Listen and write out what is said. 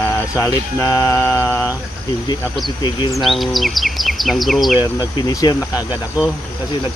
Salit na hindi ako titigil ng grower, nag-finisher na kaagad ako kasi.